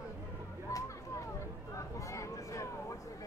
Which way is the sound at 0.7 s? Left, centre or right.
Left.